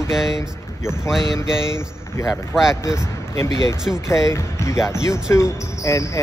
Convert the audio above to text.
Games, you're playing games, you're having practice, NBA 2K, you got YouTube, and